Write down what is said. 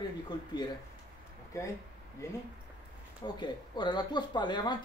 Di colpire, ok? Vieni. Ok, ora la tua spalla è avanti.